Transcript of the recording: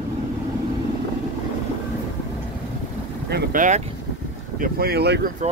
Here in the back, you have plenty of legroom for